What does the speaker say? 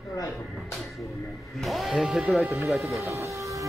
ヘッドライトも一応ね。ヘッドライト磨いてくれた。